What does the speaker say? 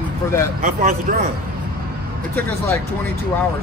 For that. How far is the drive? It took us like 22 hours.